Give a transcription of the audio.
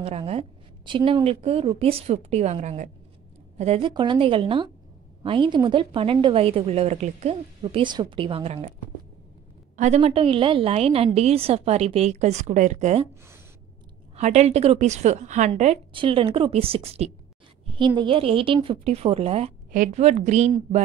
வாங்குறாங்க. சின்னவங்களுக்கு ருபீஸ் 50 வாங்குறாங்க. அதாவது குழந்தைகள்னால் 5 முதல் 12 வயது உள்ளவர்களுக்கு ருபீஸ் 50 வாங்குறாங்க. அது மட்டும் இல்லை, lion and deer safari vehicles கூட இருக்குது. அடல்ட்டுக்கு ருபீஸ் 100, சில்ட்ரனுக்கு ருபீஸ் 60. இந்த இயர் 1854இல் எட்வர்ட் கிரீன்.